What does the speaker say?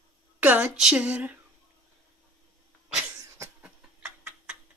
Catcher.